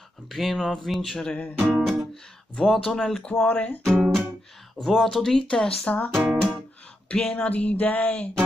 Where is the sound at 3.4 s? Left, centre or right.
Left.